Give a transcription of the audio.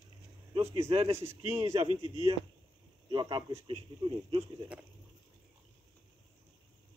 Se Deus quiser, nesses 15 a 20 dias, eu acabo com esse peixe aqui tudinho, se Deus quiser.